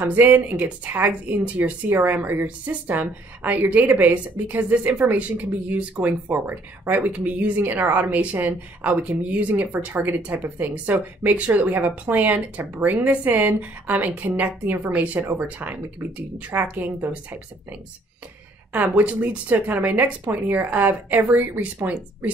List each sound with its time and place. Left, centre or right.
0.0 s speech: right